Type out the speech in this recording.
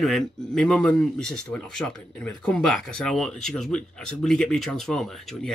Anyway, my mum and my sister went off shopping. Anyway, they come back. I said, I want. She goes, I said, will you get me a Transformer? She went, yeah.